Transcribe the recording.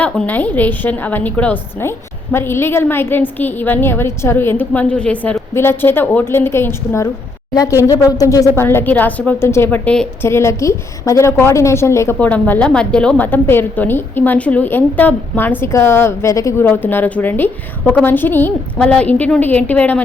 ఉన్నాయి, రేషన్ అవన్నీ కూడా వస్తున్నాయి. మరి ఇల్లీగల్ మైగ్రెంట్స్కి ఇవన్నీ ఎవరిచ్చారు? ఎందుకు మంజూరు చేశారు? వీళ్ళ చేత ఓట్లు ఎందుకు వేయించుకున్నారు? ఇలా కేంద్ర ప్రభుత్వం చేసే పనులకి రాష్ట్ర ప్రభుత్వం చేపట్టే చర్యలకి మధ్యలో కోఆర్డినేషన్ లేకపోవడం వల్ల మధ్యలో మతం పేరుతోని ఈ మనుషులు ఎంత మానసిక వ్యధకి గురవుతున్నారో చూడండి. ఒక మనిషిని వాళ్ళ ఇంటి నుండి గెంటి వేయడం.